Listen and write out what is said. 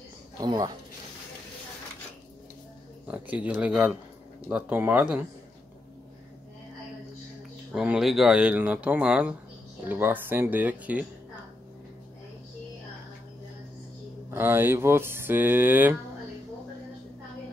Vamos lá. Aqui desligado da tomada, né? Vamos ligar ele na tomada. Ele vai acender aqui. Aí você